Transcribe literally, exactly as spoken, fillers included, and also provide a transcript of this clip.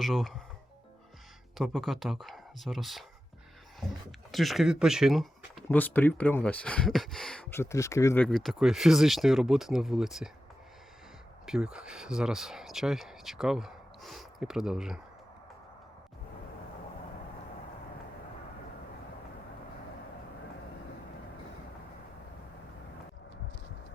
То поки так. Зараз трішки відпочину, бо спрів прям весь. Вже трішки відвик від такої фізичної роботи на вулиці. П'ю зараз чай чи каву і продовжуємо.